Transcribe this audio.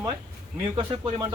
সময় মিউকাসের পরিমাণটা।